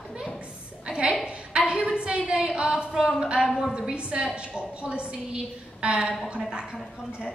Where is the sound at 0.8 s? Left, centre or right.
Centre.